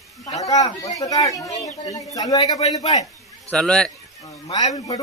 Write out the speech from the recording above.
काका, मस्त काढ. चालू आहे का पहिले पाय? चालू आहे. मायाबीन.